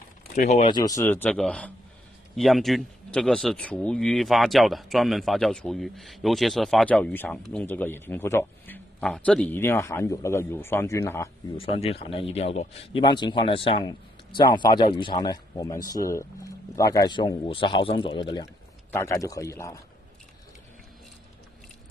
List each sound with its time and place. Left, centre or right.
0.3 s speech: left; by 19.8 s centre